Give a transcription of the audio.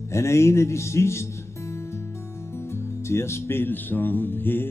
Han er en af de sidste til at spille sådan her.